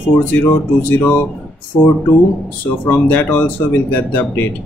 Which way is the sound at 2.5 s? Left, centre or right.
Left.